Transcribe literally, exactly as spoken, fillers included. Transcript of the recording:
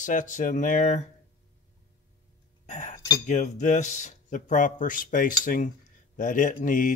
Sets in there to give this the proper spacing that it needs.